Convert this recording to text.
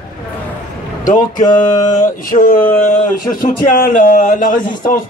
Donc je soutiens la résistance.